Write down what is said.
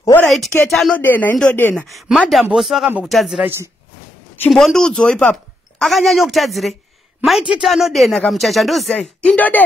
Alright, Keta anodena, indodena. Madam Boss vakambokutadzira chi? Chimbondiudzawo ipapo. Akanyanya kutadzirei? Maititi anodena kamuchacha, ndoziva indodena.